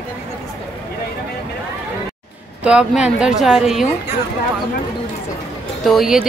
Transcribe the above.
तो अब मैं अंदर जा रही हूँ। तो ये।